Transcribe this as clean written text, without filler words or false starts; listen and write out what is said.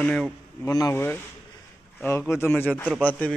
बना हुआ है। और कुछ तो मैं ଯନ୍ତ୍ରପାତି ବି।